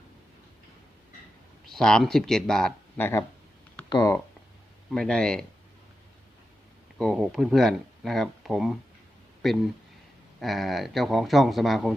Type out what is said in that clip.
37 บาทนะครับ ก็ ไม่ได้ โกหกเพื่อนๆนะครับ ผม เป็น เจ้าของช่องสมาคม